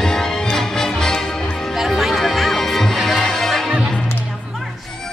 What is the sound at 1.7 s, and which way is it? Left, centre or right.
Music, centre.